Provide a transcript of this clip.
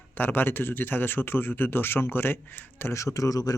তার বাড়িতে যদি থাকে, শত্রু যদি দর্শন করে তাহলে শত্রুর উপরে।